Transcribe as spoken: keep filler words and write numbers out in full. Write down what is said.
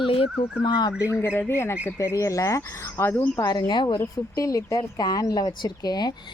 பூக்குமா அப்படிங்கிறது எனக்கு தெரியலை. அதுவும் பாருங்கள், ஒரு ஃபிஃப்டி லிட்டர் கேனில் வச்சுருக்கேன்.